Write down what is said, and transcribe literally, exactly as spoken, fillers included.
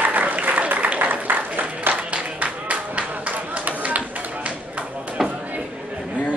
And there.